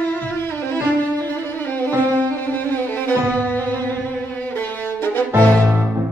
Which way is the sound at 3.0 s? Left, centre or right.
Left.